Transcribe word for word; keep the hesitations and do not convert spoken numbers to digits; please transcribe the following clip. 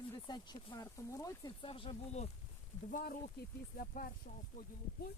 сімдесят четвертому році, це вже було два роки після першого поділу Польщі.